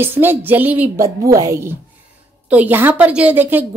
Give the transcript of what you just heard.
इसमें जली हुई बदबू आएगी। तो यहाँ पर जो है देखें।